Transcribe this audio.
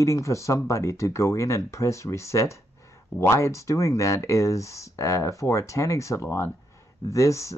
Waiting for somebody to go in and press reset. Why it's doing that is for a tanning salon, this